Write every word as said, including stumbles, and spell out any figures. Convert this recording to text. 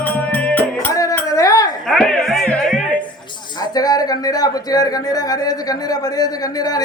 అరే రే రే రే. అచ్చగారి కన్నీరా, పుచ్చిగారి కన్నీరా, కరేసి కన్నీరా, పరేసి కన్నీరా.